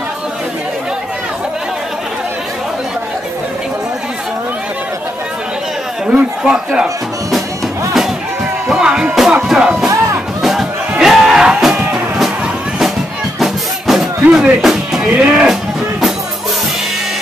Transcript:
Who's fucked up? Come on, who's fucked up? Yeah! Let's do this shit!